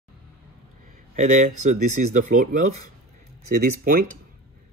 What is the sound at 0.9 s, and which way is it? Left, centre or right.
Speech, right.